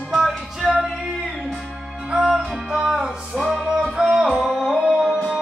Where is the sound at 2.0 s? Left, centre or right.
Centre.